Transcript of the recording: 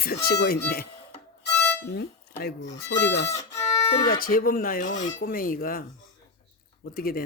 치고 있네. 응? 아이고, 소리가 제법 나요. 이 꼬맹이가. 어떻게 되나?